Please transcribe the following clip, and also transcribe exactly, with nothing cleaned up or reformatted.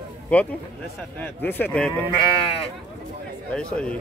Quanto? duzentos e setenta. duzentos e setenta. É isso aí.